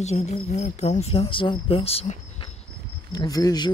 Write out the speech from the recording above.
Je ne fais confiance à personne.